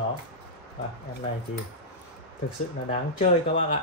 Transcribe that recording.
Đó. Em này thì thực sự là đáng chơi các bác ạ.